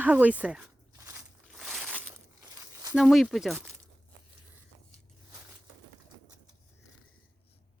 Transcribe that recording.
하고 있어요. 너무 이쁘죠?